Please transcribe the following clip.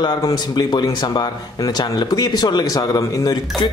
എല്ലാവർക്കും simply boiling sambar എന്ന ചാനലിലെ പുതിയ എപ്പിസോഡിലേക്ക് സ്വാഗതം. ഇന്നൊരു ക്വിക്ക്